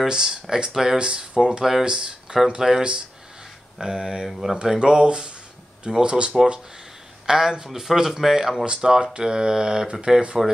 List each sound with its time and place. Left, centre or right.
0.1 s speech: centre
1.6 s speech: centre
1.9 s speech: right
3.8 s speech: centre
4.7 s speech: right
7.2 s speech: centre